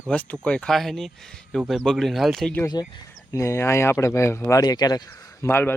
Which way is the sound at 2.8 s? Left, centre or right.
Left.